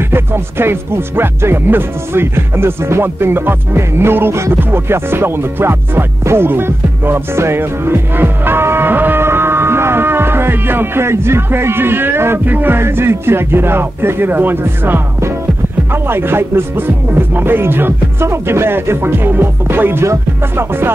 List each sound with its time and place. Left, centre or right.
0.1 s speech: right